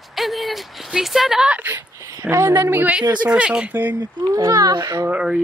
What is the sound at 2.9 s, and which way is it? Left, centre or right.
Speech, centre.